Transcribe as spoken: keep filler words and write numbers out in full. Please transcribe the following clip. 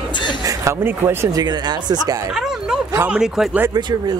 How many questions are you gonna ask this guy? I don't know, bro. How many questions? Let Richard relax.